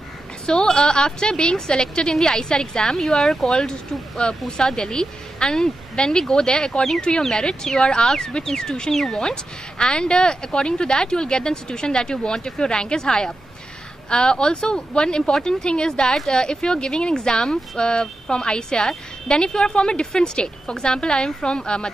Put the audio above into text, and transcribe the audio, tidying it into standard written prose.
So after being selected in the ICAR exam, you are called to Pusa, Delhi, and when we go there, according to your merit, you are asked which institution you want, and according to that, you will get the institution that you want if your rank is high up. Also, one important thing is that if you are giving an exam from ICAR, then if you are from a different state, for example, I am from Madhya